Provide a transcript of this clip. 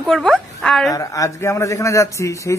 করব। আর আজকে আমরা যেখানে যাচ্ছি সেই